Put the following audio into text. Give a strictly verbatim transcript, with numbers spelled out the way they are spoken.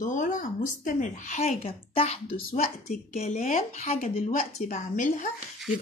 مضارع مستمر، حاجة بتحدث وقت الكلام، حاجة دلوقتي بعملها. يبقى.